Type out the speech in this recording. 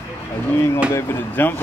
Like, you ain't gonna be able to jump.